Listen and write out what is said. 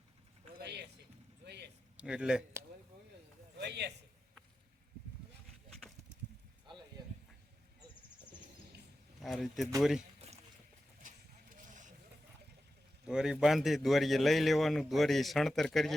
એટલે આ રીતે દોરી બાંધી દોરીએ લઈ લેવાનું, દોરી સણતર કરીએ.